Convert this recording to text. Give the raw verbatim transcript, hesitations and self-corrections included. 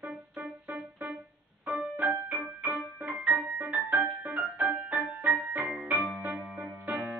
(no speech)